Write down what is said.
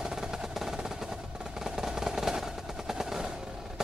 (no speech)